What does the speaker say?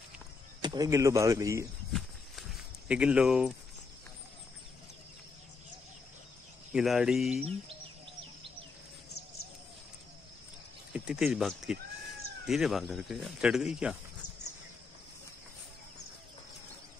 अरे गिल्लो भाग रही है, ये गिल्लो गिलाड़ी इतनी तेज भागती है, धीरे भाग करके चढ़ गई क्या?